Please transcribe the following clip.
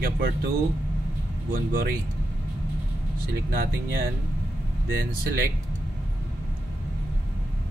Singapore to Bunbury. Select natin yan. Then select.